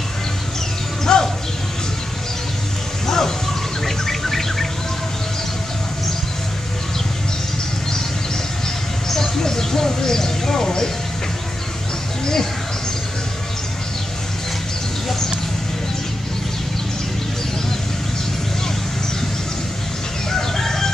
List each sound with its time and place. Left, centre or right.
1.0 s bird: centre
3.1 s music: centre
3.8 s bird: centre
9.1 s a sound: centre
20.2 s chicken: centre